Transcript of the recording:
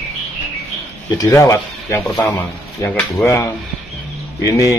Ya dirawat yang pertama, yang kedua ini.